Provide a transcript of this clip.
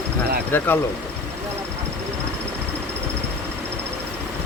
হ্যাঁ, এটা কালো।